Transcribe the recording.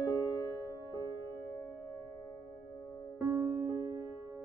(no speech)